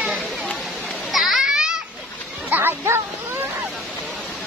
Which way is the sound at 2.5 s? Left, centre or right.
Right.